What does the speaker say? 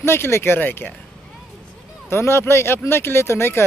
अपना के लिए कर रहा है क्या? दोनों अपना अपना के लिए तो नहीं कर।